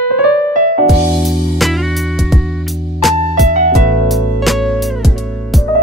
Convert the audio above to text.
(no speech)